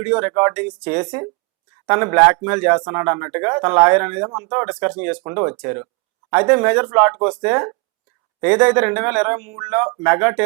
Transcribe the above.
Video recordings చేసి తను blackmail చేస్తున్నాడు అన్నట్టుగా తన లాయర్ అనేది మనతో డిస్కషన్ చేసుకుంటూ వచ్చారు. అయితే మేజర్ ప్లాట్కి వస్తే ఏదైతే 2023లో మెగా.